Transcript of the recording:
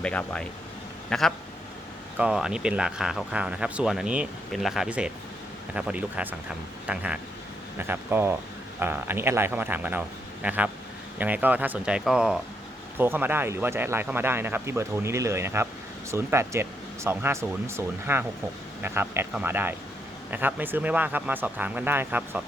Backup ไว้ นะครับ ก็อันนี้เป็นราคาคร่าวๆนะครับ ส่วนอันนี้เป็นราคาพิเศษ นะครับ พอดีลูกค้าสั่งทำต่างหาก นะครับ ก็อันนี้ add ไลน์เข้ามาถามกันเอานะครับ ยังไงก็ถ้าสนใจก็โทรเข้ามาได้หรือว่าจะ add ไลน์เข้ามาได้นะครับ ที่เบอร์โทรนี้ได้เลยนะครับ 087 250 0566 นะครับ add เข้ามาได้ นะครับ ไม่ซื้อไม่ว่าครับมาสอบถามกันได้ครับสอบ